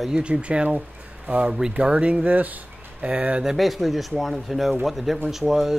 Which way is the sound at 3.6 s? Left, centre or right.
Centre.